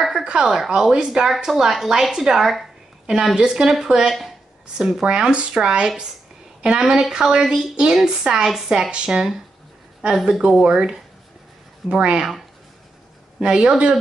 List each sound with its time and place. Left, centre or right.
0.2 s a woman's voice: centre
5.0 s a woman's voice: right
13.4 s a woman's voice: centre